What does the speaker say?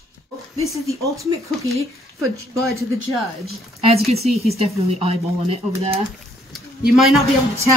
This is the ultimate cookie for Bud the Judge. As you can see, he's definitely eyeballing it over there. You might not be able to tell.